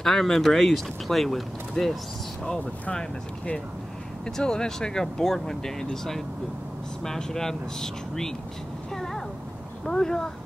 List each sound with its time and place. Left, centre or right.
0.0 s speech: centre
2.6 s speech: centre
8.9 s a sound: centre
9.8 s speech: centre